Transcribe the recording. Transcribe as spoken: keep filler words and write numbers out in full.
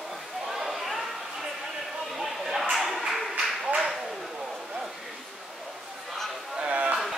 Uh,